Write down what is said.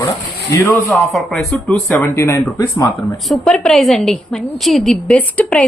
కూడా ఈ రోజు offer price ₹279 మాత్రమే. సూపర్ ప్రైస్ అండి, మంచి the best price.